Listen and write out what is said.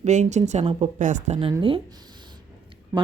వేయించిన శనగపప్పు వేస్తానండి.